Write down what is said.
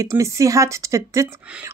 تمسيها تتفتت.